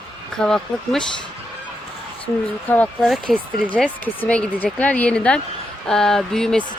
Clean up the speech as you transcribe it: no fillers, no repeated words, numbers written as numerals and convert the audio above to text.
Kavaklıkmış. Şimdi biz bu kavakları kestireceğiz. Kesime gidecekler. Yeniden büyümesi.